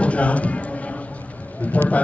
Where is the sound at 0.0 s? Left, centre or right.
Left.